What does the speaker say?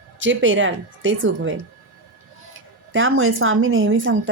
जे पेराल तेच उगवेल. त्यामुळे स्वामी नेहमी सांगतात.